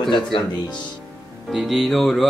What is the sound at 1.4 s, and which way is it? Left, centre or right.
Speech, centre.